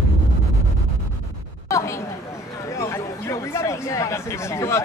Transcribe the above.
You know, we got to.